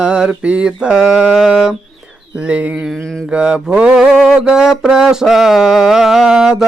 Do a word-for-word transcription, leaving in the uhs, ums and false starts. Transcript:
ಲಿಂಗ ಭೋಗ ಪ್ರಸಾದ.